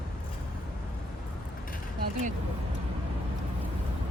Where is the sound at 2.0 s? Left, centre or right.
Right.